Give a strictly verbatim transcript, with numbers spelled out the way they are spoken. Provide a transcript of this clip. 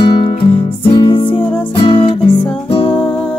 Si quisieras regresar.